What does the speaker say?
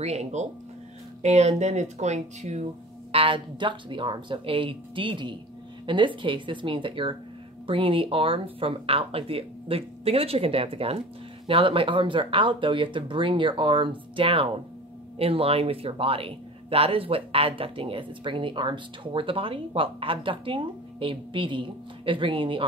Angle, and then it's going to adduct the arm, so ADD. In this case, this means that you're bringing the arms from out, like the think of the chicken dance again. Now that my arms are out, though, you have to bring your arms down in line with your body. That is what adducting is. It's bringing the arms toward the body, while abducting, ABD, is bringing the